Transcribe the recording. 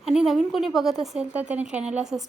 आणि नवीन कोणी बघत असेल तर त्याने चॅनलला सबस्क्राईब.